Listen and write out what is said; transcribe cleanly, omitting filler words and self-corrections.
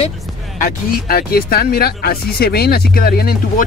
Aquí están, mira, así se ven, así quedarían en tu boche.